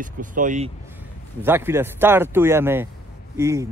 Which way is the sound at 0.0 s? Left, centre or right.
Right.